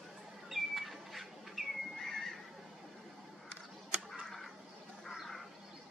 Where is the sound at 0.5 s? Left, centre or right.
Centre.